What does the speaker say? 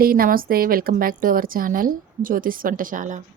నమస్తే, welcome back to our channel Jyothi's Vantasala.